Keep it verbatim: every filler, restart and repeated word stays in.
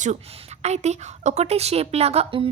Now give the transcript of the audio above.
అయితే ఒకటే షేప్ లాగా.